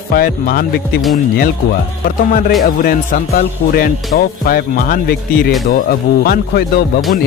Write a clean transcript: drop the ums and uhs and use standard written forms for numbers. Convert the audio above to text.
5 महान व्यक्ति बुन नेल कुआ। वर्तमान रे अबुरेन संताल कुरेन टॉप 5 महान व्यक्ति रे दो अबु 1 खय दो बाबुन।